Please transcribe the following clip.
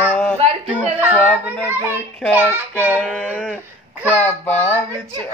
तू ख्वाब न देखा कर, ख्वाबां विच।